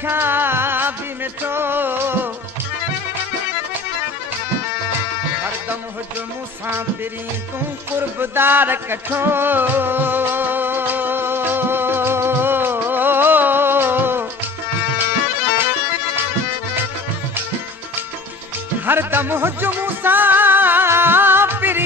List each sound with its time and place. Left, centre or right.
0.0 s music: right
7.9 s music: right
18.9 s music: right